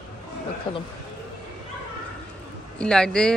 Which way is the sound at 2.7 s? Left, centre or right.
Centre.